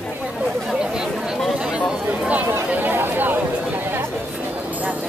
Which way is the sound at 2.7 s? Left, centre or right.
Right.